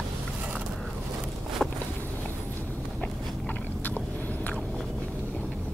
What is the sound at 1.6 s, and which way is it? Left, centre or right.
Walk, centre.